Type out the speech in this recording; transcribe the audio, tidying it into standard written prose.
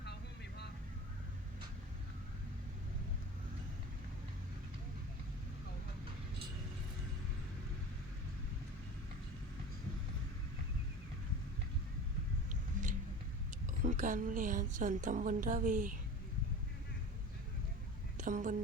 องค์การบริหารส่วนตำบลระวี ตำบล